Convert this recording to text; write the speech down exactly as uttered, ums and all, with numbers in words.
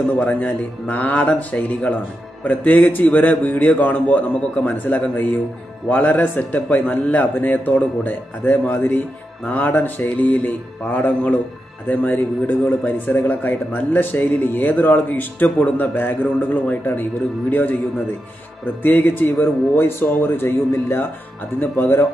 എന്ന് പറഞ്ഞാൽ നാടൻ ശൈലികളാണ്. പ്രത്യേകിച്ച് ഇവരെ വീഡിയോ കാണുമ്പോൾ നമുക്കൊക്കെ മനസ്സിലാക്കാൻ കഴിയും, വളരെ സെറ്റപ്പായി നല്ല അഭിനയത്തോടു കൂടെ അതേമാതിരി നാടൻ ശൈലിയിൽ പാടങ്ങളും അതേമാതിരി വീടുകൾ പരിസരങ്ങളൊക്കെ ആയിട്ട് നല്ല ശൈലിയിൽ ഏതൊരാൾക്കും ഇഷ്ടപ്പെടുന്ന ബാക്ക്ഗ്രൗണ്ടുകളുമായിട്ടാണ് ഇവർ വീഡിയോ ചെയ്യുന്നത്. പ്രത്യേകിച്ച് ഇവർ വോയിസ് ഓവർ ചെയ്യുന്നില്ല, അതിന് പകരം.